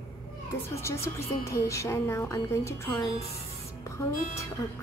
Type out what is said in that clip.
This was just a presentation. Now I'm going to transport or